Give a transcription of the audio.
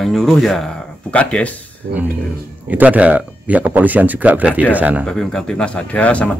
Yang nyuruh ya Bu Kades. Itu ada pihak kepolisian juga berarti di sana. Babin Kamtibmas ada sama.